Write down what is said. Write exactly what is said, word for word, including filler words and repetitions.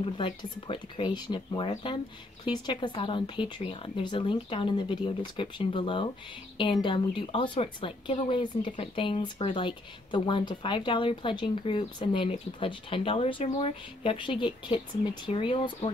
Would like to support the creation of more of them, please check us out on Patreon. There's a link down in the video description below, and um, we do all sorts of like giveaways and different things for like the one to five dollar pledging groups, and then if you pledge ten dollars or more, you actually get kits of materials or